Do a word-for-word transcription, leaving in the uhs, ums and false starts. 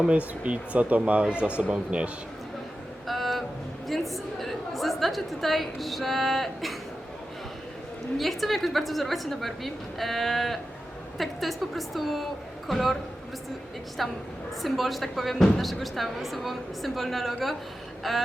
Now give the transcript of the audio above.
Pomysł i co to ma za sobą wnieść? E, więc e, zaznaczę tutaj, że nie chcę jakoś bardzo wzorować się na Barbie. E, tak, to jest po prostu kolor, po prostu jakiś tam symbol, że tak powiem, naszego sztabu, symbol, symbol na logo. E,